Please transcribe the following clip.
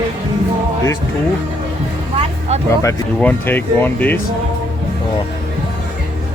This two? One or two? But you won't take one this? Or?